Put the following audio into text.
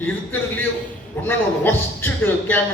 இருக்கிறதுலேயே ஒன்னு ஒரு worst camera.